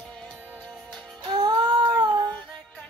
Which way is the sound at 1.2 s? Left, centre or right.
Right.